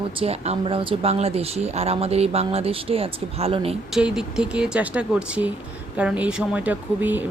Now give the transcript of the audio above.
হচ্ছে আমরা হচ্ছে বাংলাদেশি, আর আমাদের এই বাংলাদেশটাই আজকে ভালো নেই। সেই দিক থেকে চেষ্টা করছি, কারণ এই সময়টা খুবই।